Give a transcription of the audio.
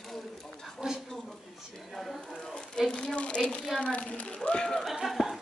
받고 싶은 분 계시나요? 애기요? 애기 하나 드릴게요.